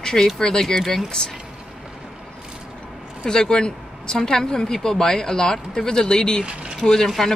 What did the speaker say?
Tray for like your drinks. Cause like sometimes when people buy a lot, there was a lady who was in front of